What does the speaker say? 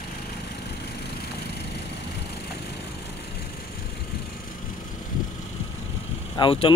Auto.